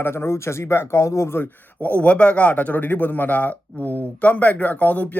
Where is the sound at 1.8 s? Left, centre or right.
Left.